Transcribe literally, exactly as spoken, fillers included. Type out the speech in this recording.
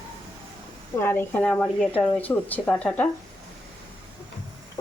আর এখানে আমার ইয়েটা রয়েছে, উচ্ছে কাঁটাটা।